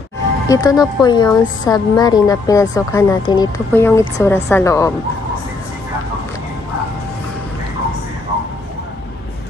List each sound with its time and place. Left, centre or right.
0.5 s a woman's voice: centre